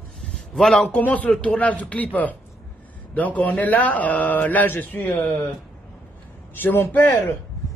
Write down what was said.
Voilà, on commence le tournage du clip. Donc on est là, là je suis chez mon père.